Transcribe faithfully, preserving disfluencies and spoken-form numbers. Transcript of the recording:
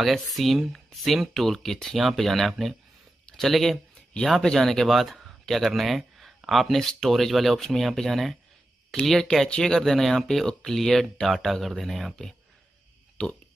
गया SIM SIM tool kit, यहाँ पे जाना है आपने। चले गए। यहाँ पे जाने के बाद क्या करना है, आपने स्टोरेज वाले ऑप्शन में यहाँ पे जाना है, क्लियर कैचे कर देना है यहाँ पे और क्लियर डाटा कर देना है यहाँ पे। तो।